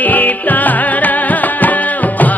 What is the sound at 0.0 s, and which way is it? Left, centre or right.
Music, left.